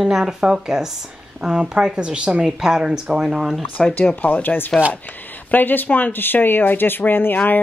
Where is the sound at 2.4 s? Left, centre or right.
Centre.